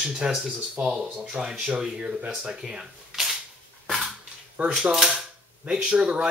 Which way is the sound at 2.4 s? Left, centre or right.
Centre.